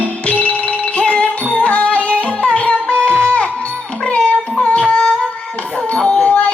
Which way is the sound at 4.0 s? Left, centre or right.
Left.